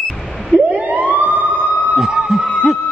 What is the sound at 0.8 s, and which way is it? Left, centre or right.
Emergency vehicle, right.